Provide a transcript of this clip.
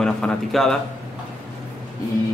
Buena fanaticada. Y